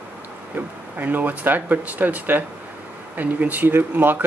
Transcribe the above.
Yep, I don't know what's that, but still it's there. And you can see the marker.